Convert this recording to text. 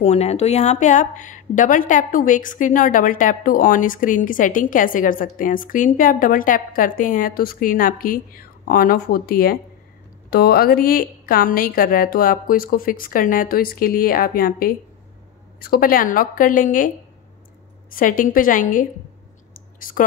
Phone है। तो यहाँ पे आप double tap to wake screen और double tap to on screen की सेटिंग कैसे कर सकते हैं। स्क्रीन पे आप डबल टैप करते हैं तो स्क्रीन आपकी ऑन ऑफ होती है। तो अगर ये काम नहीं कर रहा है तो आपको इसको फिक्स करना है। तो इसके लिए आप यहाँ पे इसको पहले अनलॉक कर लेंगे, सेटिंग पे जाएंगे, स्क्रॉल।